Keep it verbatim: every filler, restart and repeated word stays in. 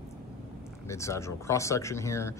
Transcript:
Mid-sagittal cross-section here.